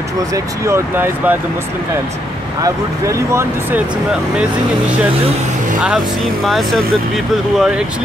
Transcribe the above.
Which was actually organized by the Muslim Hands. I would really want to say it's an amazing initiative. I have seen myself that people who are actually